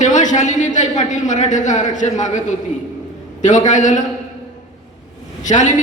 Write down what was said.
तेव्हा शालिनीताई पाटील मराठ्याचं आरक्षण मागत होती, तेव्हा काय झालं? शालिनी.